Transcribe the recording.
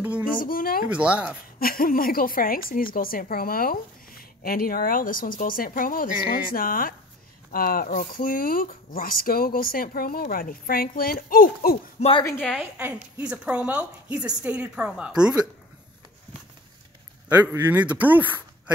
Blue Note. This is a Blue Note. He was live. Michael Franks, and he's Gold Stamp promo. Andy Narell, this one's Gold Stamp promo. This one's not. Earl Klug, Roscoe Gold Stamp promo. Rodney Franklin. Ooh, ooh, Marvin Gaye, and he's a promo. He's a stated promo. Prove it. Hey, you need the proof.